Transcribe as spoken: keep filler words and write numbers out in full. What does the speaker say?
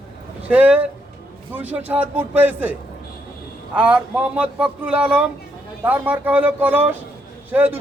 সে দুইশো সাত ভোট পেয়েছে। আর মোহাম্মদ ফখরুল আলম, তার মার্কা হলো কলস, সে।